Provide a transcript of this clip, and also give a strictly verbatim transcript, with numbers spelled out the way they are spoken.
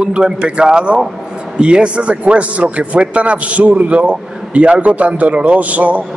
Mundo en pecado, y ese secuestro que fue tan absurdo y algo tan doloroso.